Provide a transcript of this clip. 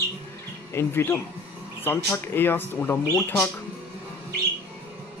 Entweder Sonntag erst oder Montag.